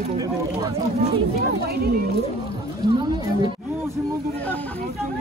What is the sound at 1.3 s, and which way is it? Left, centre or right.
Speech, right.